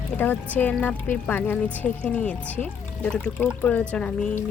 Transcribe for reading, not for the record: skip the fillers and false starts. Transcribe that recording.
এটা হচ্ছে নাপ্পির পানি, আমি ছেঁকে নিয়েছি, যতটুকু প্রয়োজন আমি।